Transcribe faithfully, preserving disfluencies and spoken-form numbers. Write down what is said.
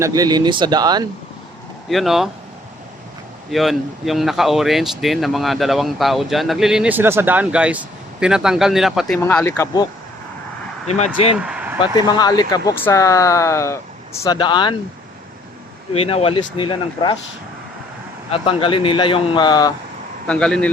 Naglilinis sa daan. Yun oh. Yun, yung naka-orange din na mga dalawang tao dyan. Naglilinis sila sa daan, guys. Tinatanggal nila pati mga alikabok. Imagine, pati mga alikabok sa sa daan, winawalis nila ng brush at tanggalin nila yung ah, tanggalin nila.